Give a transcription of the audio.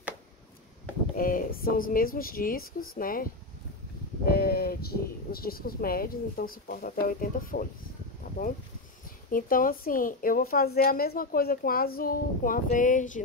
São os mesmos discos, né? Os discos médios, então suporta até 80 folhas, tá bom? Então, assim, eu vou fazer a mesma coisa com a azul, com a verde.